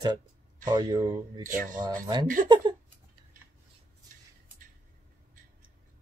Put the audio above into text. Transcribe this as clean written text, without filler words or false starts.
That how you become a man?